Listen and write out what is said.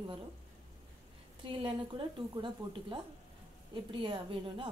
வரும். 3 இல்லைன்னு கூட 2 கூட போட்டுக்கலாம், எப்படி வேணும்னா.